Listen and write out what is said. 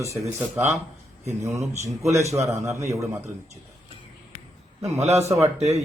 सेवेचं काम हे निवडणूक जिंकवल्याशिवाय राहणार नाही, एवढं मात्र निश्चित आहे. नाही, मला असं वाटते.